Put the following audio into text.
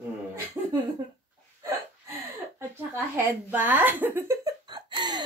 At saka headband.